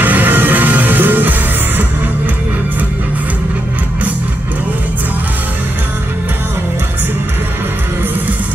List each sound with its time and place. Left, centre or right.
0.0 s music: right